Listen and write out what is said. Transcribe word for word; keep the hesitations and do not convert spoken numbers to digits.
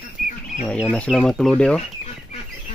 Ayun na sila mga kalodi oh.